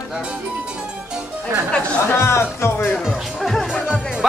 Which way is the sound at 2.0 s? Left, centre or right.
Left.